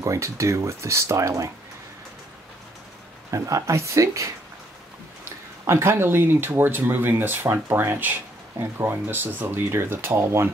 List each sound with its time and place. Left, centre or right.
0.0 s speech: right
3.3 s speech: right
5.7 s speech: right